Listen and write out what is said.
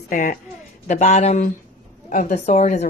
That the bottom of the sword is a